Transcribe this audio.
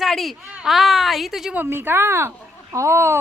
साडी. हा, ही तुझी मम्मी का? हो.